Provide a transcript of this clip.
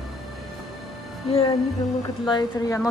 Yeah, I need to look at later. Yeah, not.